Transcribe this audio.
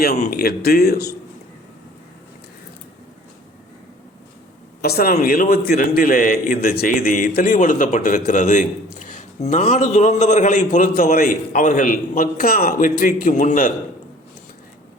8 வசனம் 72 இந்த செய்தி தெளிவுபடுத்தப்பட்டிருக்கிறது. நாடு துறந்தவர்களை பொறுத்தவரை அவர்கள் மக்கா வெற்றிக்கு முன்னர்.